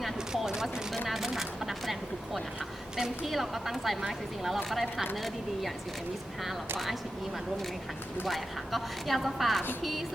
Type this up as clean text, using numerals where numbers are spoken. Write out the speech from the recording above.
งานทุกคนไม่ว่าจะเป็นเบื้องหน้าเบื้องหลังแล้วก็นักแสดงทุกๆคนนะคะเต็มที่เราก็ตั้งใจมากจริงๆ แล้วเราก็ได้partner ดีๆ อย่าง GMM 25แล้วก็ iQIYI มาร่วมในครั้งนี้ด้วยค่ะ ก็อยากจะฝากพี่ๆ